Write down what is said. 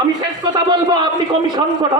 আমি শেষ কথা বলবো, আপনি কমিশন গঠন।